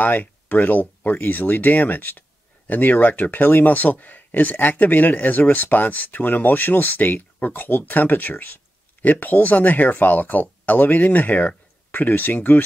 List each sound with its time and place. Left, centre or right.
0.0 s speech: left